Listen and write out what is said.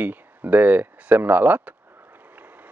De semnalat.